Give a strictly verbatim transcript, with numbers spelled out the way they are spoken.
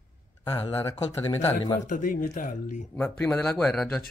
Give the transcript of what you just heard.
Ah, la raccolta dei metalli, ma, La raccolta dei metalli. Ma prima della guerra già.